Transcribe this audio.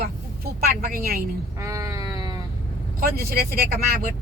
ผู้ปั้นบักใหญ่หนึ่ง คนอยู่สิได้สิได้ก็มาเบิด